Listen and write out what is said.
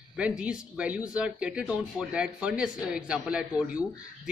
When these values are catered on for that furnace example I told you,